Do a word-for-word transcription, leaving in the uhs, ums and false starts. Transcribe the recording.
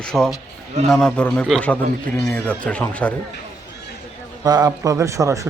সব নানা ধরনের প্রসাধনী কিনে নিয়ে যাচ্ছে সংসারে। আপনাদের সরাসরি।